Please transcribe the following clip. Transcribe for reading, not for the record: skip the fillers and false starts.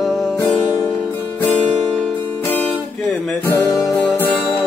Que me da.